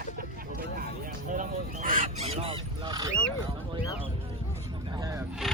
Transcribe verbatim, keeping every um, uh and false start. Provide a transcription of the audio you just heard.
มันรอบรอบ